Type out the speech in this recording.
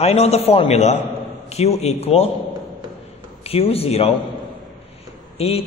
I know the formula Q equal Q0 E.